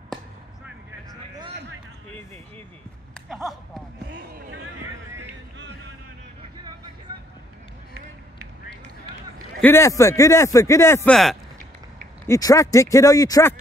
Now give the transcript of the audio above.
Easy, easy. Good effort, good effort, good effort. You tracked it, kiddo, you tracked.